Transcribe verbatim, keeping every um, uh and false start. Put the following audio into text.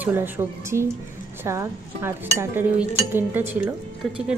ছোলা সবজি, শাক, আর স্টার্টারে ওই চিকেনটা ছিল। তো চিকেন।